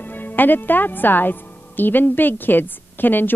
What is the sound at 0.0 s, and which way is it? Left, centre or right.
A woman's voice, left.